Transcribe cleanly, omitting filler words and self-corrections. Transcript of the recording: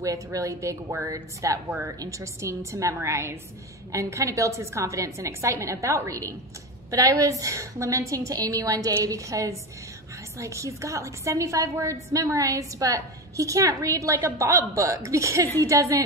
With really big words that were interesting to memorize and kind of built his confidence and excitement about reading. But I was lamenting to Amy one day because I was like, he's got like 75 words memorized, but he can't read like a Bob book because he doesn't.